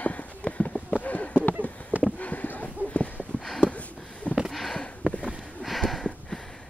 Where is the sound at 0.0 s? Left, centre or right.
Left.